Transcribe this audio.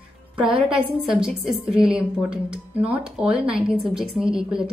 Prioritizing subjects is really important. Not all 19 subjects need equal attention.